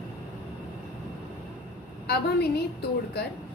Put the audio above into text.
अब हम इन्हें तोड़कर